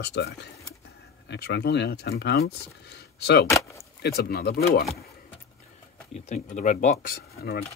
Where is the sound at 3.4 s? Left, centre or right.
Centre.